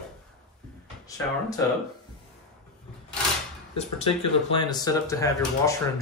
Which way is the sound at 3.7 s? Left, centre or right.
Centre.